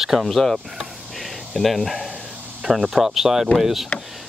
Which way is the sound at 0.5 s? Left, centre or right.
Centre.